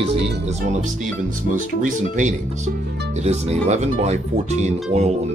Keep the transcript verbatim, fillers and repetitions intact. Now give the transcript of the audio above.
Is one of Stephen's most recent paintings. It is an eleven by fourteen oil on